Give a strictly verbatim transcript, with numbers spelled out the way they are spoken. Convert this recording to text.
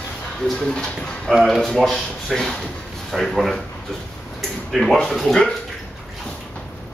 This thing? Uh, that's a wash sink. So if you want to just clean wash, that's all good.